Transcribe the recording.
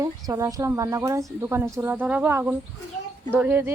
চলে আসলাম রান্না করে, দোকানে চুলা ধরাবো, আগুন ধরিয়ে দিয়ে।